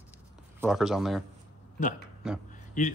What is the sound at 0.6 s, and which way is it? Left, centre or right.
Speech, centre.